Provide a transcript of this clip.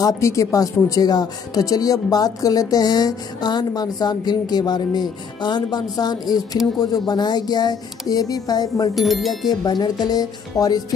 आप ही के पास पहुंचेगा। तो चलिए अब बात कर लेते हैं आन बान शान फिल्म के बारे में। आन बान शान इस फिल्म को जो बनाया गया है AB5 multimedia के बैनर तले और इस।